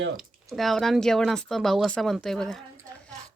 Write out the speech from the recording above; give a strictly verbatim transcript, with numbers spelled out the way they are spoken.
गावरान जेवण असतं, भाऊ असं म्हणतोय बघा.